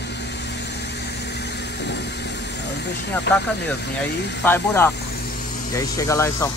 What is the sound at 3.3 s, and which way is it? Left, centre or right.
Speech, left.